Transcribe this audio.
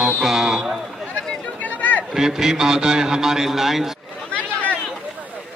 मौका रेफरी महोदय हमारे लाइन।